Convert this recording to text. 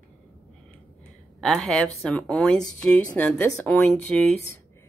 I have some orange juice. Now this orange juice